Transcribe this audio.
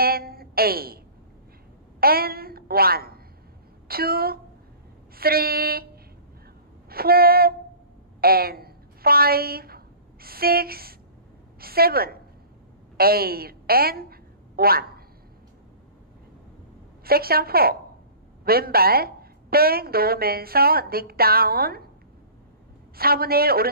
And 8 and 1, 2, 3, 4 and 5, 6, 7, 8 and 1. 섹션 4. 왼발 back 놓으면서 knee down 4분의 1 오른.